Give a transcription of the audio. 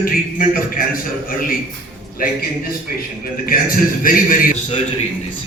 Treatment of cancer early, like in this patient, when the cancer is very, very surgery in this.